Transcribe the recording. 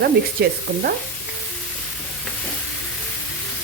Mix చేసుకుందాం.